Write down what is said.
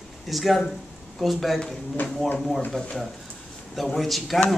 It's goes back more and more, but the way Chicano.